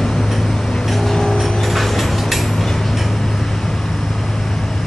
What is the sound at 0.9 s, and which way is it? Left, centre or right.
Vehicle, centre.